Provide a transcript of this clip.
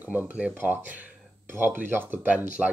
Come and play a part, probably off the bench like.